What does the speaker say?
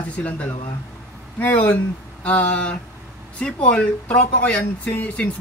Silang dalawa. Ngayon, si Paul, tropa ko yan since